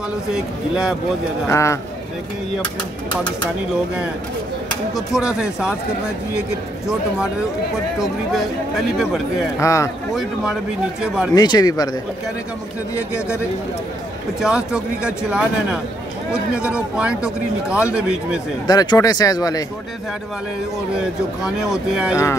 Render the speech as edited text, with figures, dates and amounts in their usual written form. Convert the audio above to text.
वालों से एक गिला है बहुत ज़्यादा। हाँ। लेकिन ये अपने पाकिस्तानी लोग हैं, उनको थोड़ा सा एहसास करना चाहिए कि जो टमाटर ऊपर टोकरी पे पहली पे भरते हैं, हाँ, वही टमाटर भी नीचे भर नीचे भी भर दे। और कहने का मकसद ये है कि अगर 50 टोकरी का चलान है ना, उसमें अगर वो 5 टोकरी निकाल दे बीच में से, छोटे साइज वाले, छोटे साइज वाले और जो खाने होते हैं। हाँ।